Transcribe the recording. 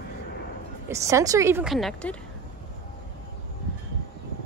Is sensor even connected?